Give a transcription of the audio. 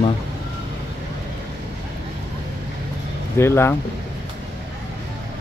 Dễ lắm.